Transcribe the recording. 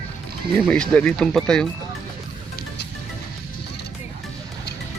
Yeah, may isda dito patay oh.